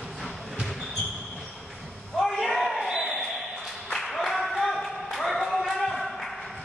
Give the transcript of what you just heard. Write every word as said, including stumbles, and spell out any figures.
Oh yeah! Well done, Joe. Great ball, Hannah.